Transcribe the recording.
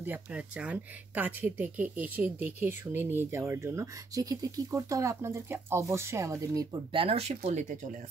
যদি আপনারা চান কাছে থেকে এসে দেখে শুনে নিয়ে যাওয়ার জন্য, সেক্ষেত্রে কি করতে হবে আপনাদেরকে? অবশ্যই আমাদের মিরপুর বেনারসি পল্লীতে চলে আসতে।